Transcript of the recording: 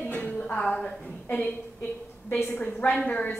And it basically renders